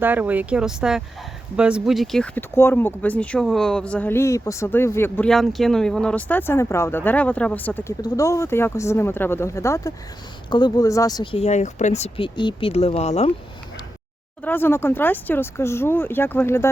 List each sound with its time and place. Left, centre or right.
0.0 s speech: centre; by 13.3 s left
14.4 s speech: centre